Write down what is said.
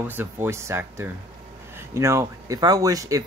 Was a voice actor. You know, if I wish if